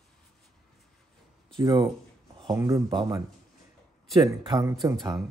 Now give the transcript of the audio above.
肌肉红润饱满，健康正常。